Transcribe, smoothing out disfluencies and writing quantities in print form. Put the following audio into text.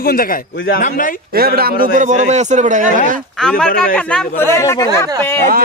কোন জায়গায়? নাম নাই? এ বেটা, আমগো উপরে বড় ভাই আছে রে বেটা। আমার কাকার নাম করে এলাকা কাঁপে।